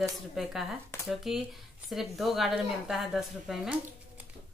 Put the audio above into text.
10 रुपये का है, जो कि सिर्फ 2 गार्डर मिलता है 10 रुपये में।